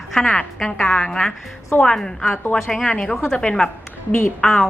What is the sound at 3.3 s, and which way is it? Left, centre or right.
A woman's voice, centre.